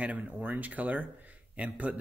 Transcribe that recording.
Kind of an orange color, and put